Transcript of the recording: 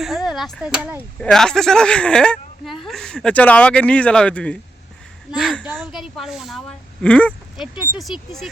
রাস্তায় চালাই। রাস্তায় চালাবে? হ্যাঁ? চলো, আমাকে নিয়ে চালাবে তুমি। না, ডবল গাড়ি পারবো না আবার। হুম। একটু একটু শিখতে।